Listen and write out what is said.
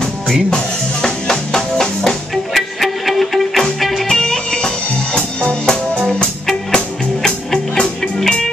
Meanwhile.